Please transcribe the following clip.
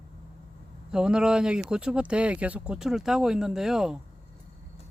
자, 오늘은 여기 고추밭에 계속 고추를 따고 있는데요.